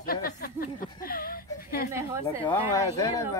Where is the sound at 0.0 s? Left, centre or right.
Left.